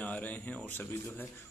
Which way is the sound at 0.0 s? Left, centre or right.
Centre.